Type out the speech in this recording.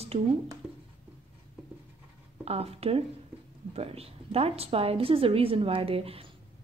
2 after birth. That's why, this is the reason why they